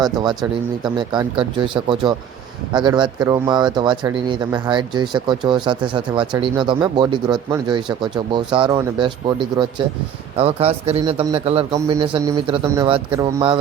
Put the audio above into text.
તો વાછરડીની તમે કાનકટ જોઈ શકો છો. આગળ વાત કરવામાં આવે તો વાછરડીની તમે હાઇટ જોઈ શકો છો, સાથે સાથે વાછરડીનો તમે બોડી ગ્રોથ પણ જોઈ શકો છો. બહુ સારો અને best body growth છે. હવે ખાસ કરીને તમને કલર કોમ્બિનેશનની મિત્રો તમને વાત કરવામાં આવે.